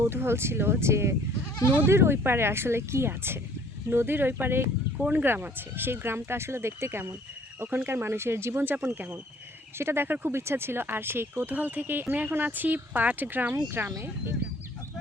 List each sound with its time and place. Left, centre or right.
0.0 s speech: right
4.9 s speech: centre
5.2 s speech: right